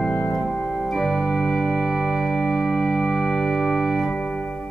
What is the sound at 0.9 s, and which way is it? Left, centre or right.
Organ, centre.